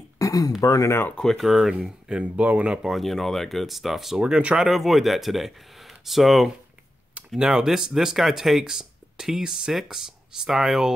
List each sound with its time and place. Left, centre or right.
0.2 s a sound: left
0.6 s speech: left
1.2 s speech: centre
1.7 s speech: centre
2.9 s speech: centre
4.3 s speech: right
4.6 s speech: centre